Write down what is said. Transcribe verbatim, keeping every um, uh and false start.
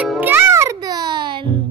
Garden.